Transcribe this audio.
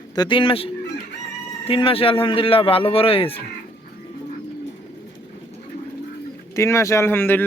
তো 3 মাসে আলহামদুলিল্লাহ ভালো বড় হয়ে গেছে। 3 মাসে আলহামদুলিল্লাহ।